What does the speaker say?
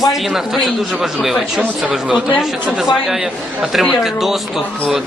Стінах, то це дуже важливо. Чому це важливо? Тому що це дозволяє отримати доступ.